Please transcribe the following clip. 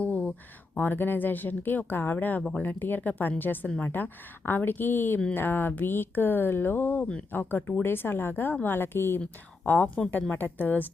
ఆర్గనైజేషన్కి ఒక ఆవిడ వాలంటీర్గా పనిచేస్తుందన్నమాట. ఆవిడకి వీక్లో ఒక 2 డేస్ అలాగా వాళ్ళకి ఆఫ్ ఉంటుందన్నమాట.